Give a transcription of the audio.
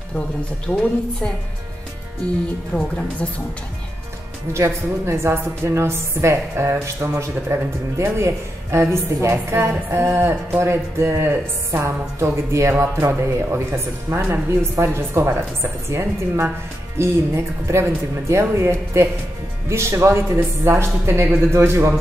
Program za trudnice i program za sunčanje. Znači, apsolutno je zastupljeno sve što može da preventivno djeluje. Vi ste ljekar, pored samog tog dijela prodaje ovih asortmana, vi u stvari razgovarate sa pacijentima i nekako preventivno djelujete. Više volite da se zaštite nego da dođu vam.